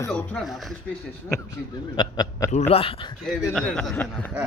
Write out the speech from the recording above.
Oturan 65 yaşında da bir şey demiyor. Dur la. Verirler zaten abi.